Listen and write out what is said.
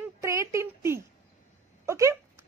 Trait in pea. Okay.